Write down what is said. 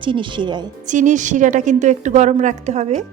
চিনির শিরায়। চিনির শিরাটা কিন্তু একটু গরম রাখতে হবে।